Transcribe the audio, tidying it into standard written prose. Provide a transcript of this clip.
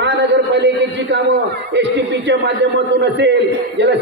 महानगरपालिकेची कामं STPच्या माध्यमातून असेल, ज्याला.